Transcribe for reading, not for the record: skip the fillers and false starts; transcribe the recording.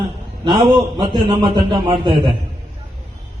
ನಾವು ಮತ್ತೆ ನಮ್ಮ ತಂಡ ಮಾಡ್ತಾ ಇದೆ.